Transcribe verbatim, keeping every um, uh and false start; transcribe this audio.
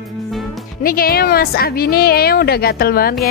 Ini kayaknya Mas Abi ini kayaknya udah gatel banget.